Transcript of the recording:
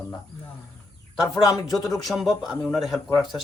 না। তারপরে আমি যতটুকু সম্ভব আমি ওনার হেল্প করার চেষ্টা।